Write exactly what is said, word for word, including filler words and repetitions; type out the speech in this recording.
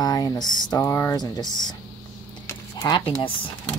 And the stars and just happiness.